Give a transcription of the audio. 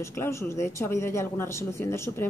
Clausus. De hecho, ha habido ya alguna resolución del Supremo.